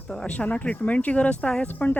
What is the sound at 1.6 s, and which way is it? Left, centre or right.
Speech, left.